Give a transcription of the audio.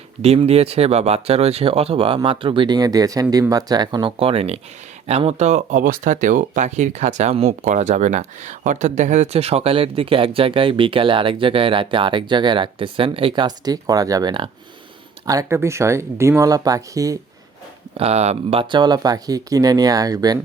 ডিম দিয়েছে বা বাচ্চা রয়েছে অথবা মাত্র ব্রিডিংয়ে দিয়েছেন, ডিম বাচ্চা এখনও করেনি, এমতো অবস্থাতেও পাখির খাঁচা মুভ করা যাবে না। অর্থাৎ দেখা যাচ্ছে সকালের দিকে এক জায়গায়, বিকালে আরেক জায়গায়, রাতে আরেক জায়গায় রাখতেছেন, এই কাজটি করা যাবে না। আরেকটা বিষয়, ডিমওয়ালা পাখি, বাচ্চাওয়ালা পাখি কিনে নিয়ে আসবেন।